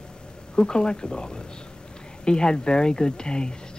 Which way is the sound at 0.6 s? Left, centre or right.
Left.